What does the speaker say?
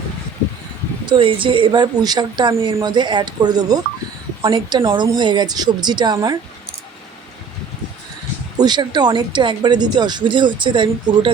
তো এই যে এবার পুঁই শাকটা আমি এর মধ্যে অ্যাড করে দেবো। অনেকটা নরম হয়ে গেছে সবজিটা আমার। পুঁই শাকটা অনেকটা একবারে দিতে অসুবিধে হচ্ছে, তাই আমি পুরোটা।